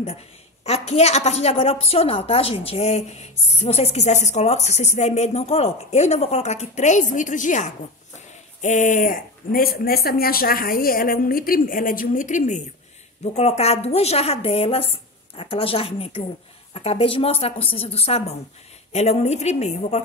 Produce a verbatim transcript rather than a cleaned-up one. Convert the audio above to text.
Aqui, a partir de agora, é opcional, tá, gente? É, se vocês quiserem, vocês colocam. Se vocês tiverem medo, não coloquem. Eu ainda vou colocar aqui três litros de água. É, nessa minha jarra aí, ela é um litro, ela é de um litro e meio. Vou colocar duas jarras delas, aquela jarrinha que eu acabei de mostrar a consistência do sabão. Ela é um litro e meio. Vou colocar